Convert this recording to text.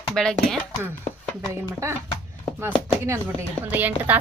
ಬೆಳಗ್ಗೆ. ಹಾಂ, ಬೆಳಗಿನ ಮಟ್ಟ ಮಸ್ತಾಗಿ ನೆಂದ್ಬಿಟ್ಟು. ಒಂದು 8 ತಾಸು.